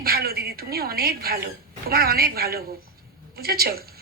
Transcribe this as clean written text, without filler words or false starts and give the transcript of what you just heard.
ভালো দিদি, তুমি অনেক ভালো, তোমার অনেক ভালো হোক, বুঝেছো?